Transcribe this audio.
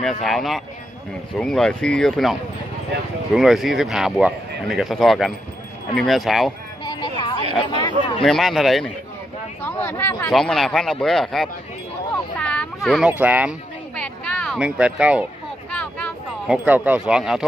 แม่สาวเนาะ สูง104อยู่พี่น้อง สูง145บวก อันนี้ก็ท่อๆกัน อันนี้แม่สาว แม่สาวอันนี้แม่ม่านค่ะ แม่ม่านเท่าไหร่นี่ 25,000 25,000เอาเบอร์ครับ 063 063 189 189 6992 6992เอาโทร